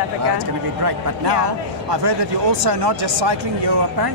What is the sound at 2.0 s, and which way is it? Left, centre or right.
Speech, right.